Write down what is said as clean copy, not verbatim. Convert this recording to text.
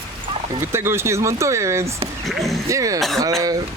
Jakby tego już nie zmontuję, więc nie wiem, ale.